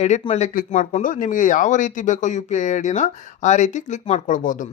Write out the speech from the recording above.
Edit ಮೇಲೆ click ಮಾಡಿಕೊಂಡು ನಿಮಗೆ ಯಾವ ರೀತಿ ಬೇಕೋ UPI ಐಡಿನ ಆ ರೀತಿ ಕ್ಲಿಕ್ ಮಾಡ್ಕೊಳ್ಬೋದು.